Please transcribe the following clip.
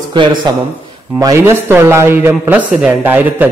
Square സമം -900 plus 2500.